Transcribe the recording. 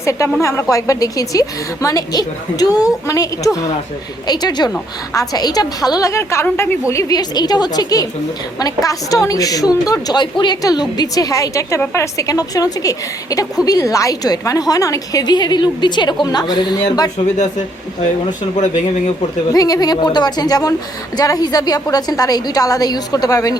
সেটটা মনে হয় আমরা কয়েকবার দেখিয়েছি, মানে একটু এইটার জন্য। আচ্ছা, এইটা ভালো লাগার কারণটা আমি বলি ভিউয়ার্স, এইটা হচ্ছে কি মানে কাজটা অনেক সুন্দর, জয়পুরি একটা লুক দিচ্ছে। হ্যাঁ, এটা একটা ব্যাপার। আর সেকেন্ড অপশন হচ্ছে কি এটা খুবই লাইট ওয়েট, মানে হয় না অনেক heavy heavy look দিচ্ছে এরকম না। আবার এটা নেওয়ার পর সুবিধা আছে, ওই অনুষ্ঠান পরে ভেঙে ভেঙে পড়তে পারছেন। ভেঙে ভেঙে পড়তে পারছেন। যেমন যারা হিজাবি আপুর আছেন তারা এই দুইটা আলাদা ইউজ করতে পারবেন।